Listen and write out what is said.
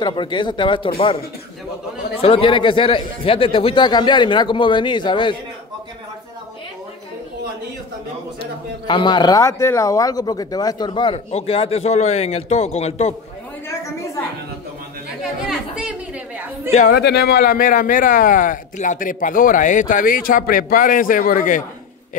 Porque eso te va a estorbar. Solo tiene que ser, fíjate, te fuiste a cambiar y mira cómo venís, ¿sabes? O que mejor se la botones. O anillos también, pulseras. Amarrátela o algo porque te va a estorbar. O quédate solo en el top, con el top. Y ahora tenemos a la mera, mera, la trepadora. Esta bicha, prepárense porque...